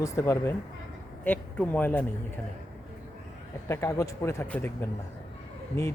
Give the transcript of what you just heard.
বুঝতে পারবেন একটু ময়লা নেই এখানে, একটা কাগজ পড়ে থাকতে দেখবেন না। নিট।